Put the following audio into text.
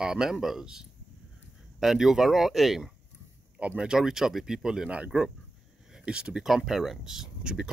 Our members. And the overall aim of majority of the people in our group is to become parents, to become